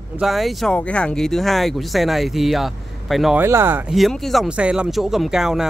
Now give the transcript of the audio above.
rãi cho cái hàng ghế thứ hai của chiếc xe này thì phải nói là hiếm cái dòng xe 5 chỗ gầm cao nào.